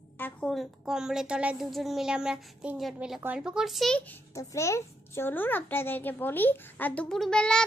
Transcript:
এখন কম্বলের তলায় দুজন মিলে আমরা তিনজন মিলে গল্প করছি। তো ফ্রেন্ডস চলুন আপনাদেরকে বলি, আর দুপুরবেলা।